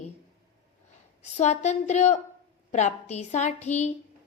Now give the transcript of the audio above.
स्वातंत्र्य प्राप्तीसाठी.